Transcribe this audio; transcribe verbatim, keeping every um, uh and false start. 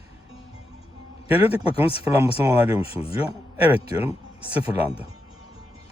Periyodik bakımın sıfırlanmasını onaylıyor musunuz diyor. Evet diyorum. Sıfırlandı.